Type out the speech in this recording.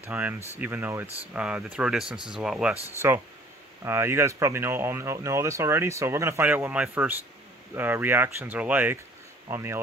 Times, even though it's the throw distance is a lot less. So you guys probably know all this already. So we're going to find out what my first reactions are like on the